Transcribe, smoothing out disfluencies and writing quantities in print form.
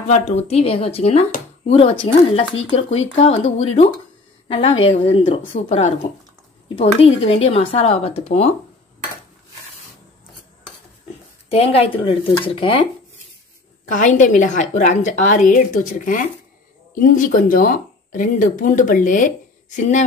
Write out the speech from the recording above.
Water ஊற்றி வேக வச்சிங்கன்னா, ஊற வச்சிங்கன்னா நல்லா சீக்கிரம் குயிக்காக வந்து ஊறிடும், நல்லா வெந்துடும், சூப்பராக இருக்கும். இப்போ வந்து இதுக்கு வேண்டிய மசாலாவை பார்த்துப்போம். தேங்காய் துருள் எடுத்து வச்சுருக்கேன். காய்ந்த மிளகாய் ஒரு 5 6 7 எடுத்து வச்சுருக்கேன். இஞ்சி கொஞ்சம், 2 பூண்டு பல், சின்ன